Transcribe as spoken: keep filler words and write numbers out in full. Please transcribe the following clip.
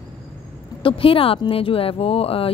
तो फिर आपने जो है वो।